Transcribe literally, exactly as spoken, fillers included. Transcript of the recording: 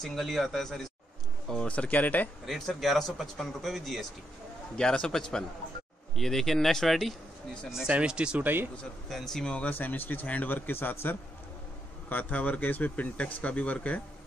Single ही आता है sir. और सर क्या रेट है? रेट सर ग्यारह सौ पचपन रुपये with G S T. ग्यारह सौ पचपन। ये देखिए नेक्स्ट वैरायटी। जी sir, semi stitch suit है ये। सर फैंसी में होगा, semi stitch hand work के साथ सर। काथा वर्क है इसमें, पिंटेक्स का भी वर्क है।